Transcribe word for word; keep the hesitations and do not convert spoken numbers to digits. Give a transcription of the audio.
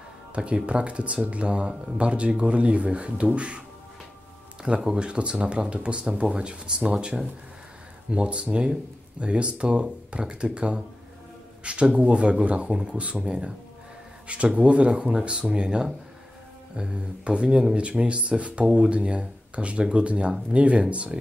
Takiej praktyce dla bardziej gorliwych dusz, dla kogoś, kto chce naprawdę postępować w cnocie mocniej, jest to praktyka szczegółowego rachunku sumienia. Szczegółowy rachunek sumienia powinien mieć miejsce w południe każdego dnia, mniej więcej.